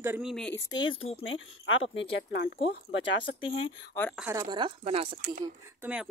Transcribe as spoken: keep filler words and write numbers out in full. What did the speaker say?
गर्मी में, इस तेज़ धूप में आप अपने जेड प्लांट को बचा सकते हैं और हरा भरा बना सकते हैं। तो मैं।